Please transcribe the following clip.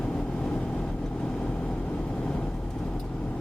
(no speech)